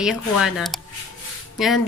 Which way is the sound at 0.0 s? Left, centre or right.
Centre.